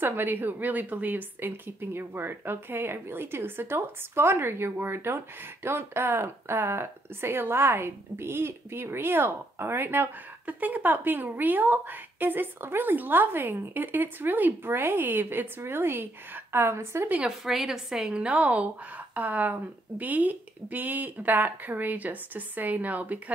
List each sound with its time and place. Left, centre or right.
0.0 s speech: right
17.5 s a woman's voice: centre; by 23.3 s right